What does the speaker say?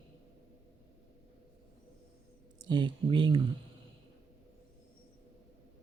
เลขวิ่ง